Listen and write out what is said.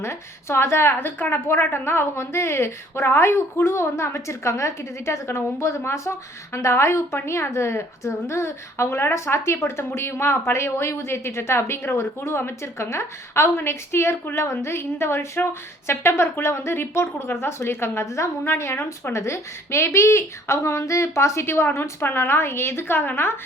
So அதுக்கான போராட்டம் தான். அவங்க வந்து ஒரு ஆய்வு குழுவை வந்து அமைச்சிருக்காங்க. கிட்டத்தட்ட அதுக்கான 9 மாதம் அந்த ஆய்வு பண்ணி அது அது வந்து அவங்களால சாத்தியப்படுத்த முடியுமா பழைய ஓய்வூதிய திட்டத்தை அப்படிங்கிற ஒரு குழு அமைச்சிருக்காங்க. அவங்க நெக்ஸ்ட் இயர்க்குள்ளே வந்து இந்த வருஷம் செப்டம்பருக்குள்ளே வந்து ரிப்போர்ட் கொடுக்குறதா சொல்லியிருக்காங்க. அதுதான் முன்னாடி அனௌன்ஸ் பண்ணது. மேபி அவங்க வந்து பாசிட்டிவாக அனௌன்ஸ் பண்ணலாம். எதுக்காகனா